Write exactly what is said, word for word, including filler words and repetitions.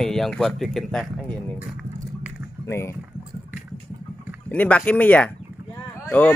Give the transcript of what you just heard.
Yang buat bikin teh ini. Nih. Ini Mbak Kimi ya? Ya. Oh.